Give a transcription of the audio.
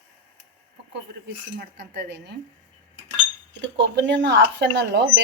ಕೊಬ್ಬರಿ ಬಿಸಿ ಮಾಡ್ಕೊತ ಇದ್ದೀನಿ. ಇದು ಕೊಬ್ಬರಿನೂ ಆಪ್ಷನಲ್ಲು.